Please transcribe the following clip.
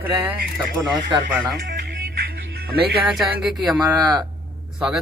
रहे हैं सबको नमस्कार, प्रणाम। हम यही कहना चाहेंगे कि हमारा स्वागत।